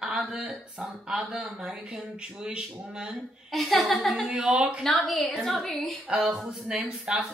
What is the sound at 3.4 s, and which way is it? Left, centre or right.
A woman's voice, centre.